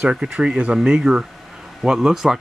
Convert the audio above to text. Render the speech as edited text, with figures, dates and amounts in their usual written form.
Circuitry is a meager, what looks like